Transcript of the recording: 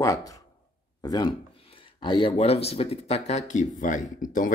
4. Tá vendo? Aí agora você vai ter que tacar aqui, vai. Então